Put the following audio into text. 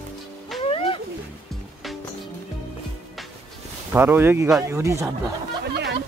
바로 여기가 유리잔도.